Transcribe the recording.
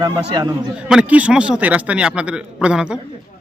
গ্রামবাসী আনন্দিত। মানে কি সমস্যা হতো এই রাস্তা নিয়ে আপনাদের প্রধানত?